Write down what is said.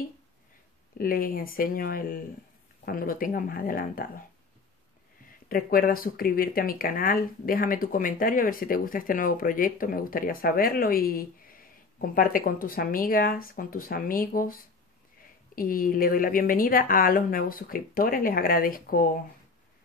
Les enseño cuando lo tenga más adelantado. Recuerda suscribirte a mi canal, déjame tu comentario a ver si te gusta este nuevo proyecto, me gustaría saberlo, y comparte con tus amigas, con tus amigos. Y le doy la bienvenida a los nuevos suscriptores, les agradezco.